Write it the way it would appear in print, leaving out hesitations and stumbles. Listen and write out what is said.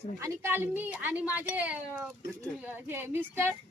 आणि काल मी आणि माझे हे मिस्टर.